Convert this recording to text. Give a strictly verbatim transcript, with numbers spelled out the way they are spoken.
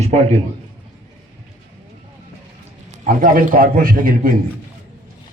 మున్సిపాలిటీలు అనకాపల్లి కార్పొరేషన్కి వెళ్ళిపోయింది.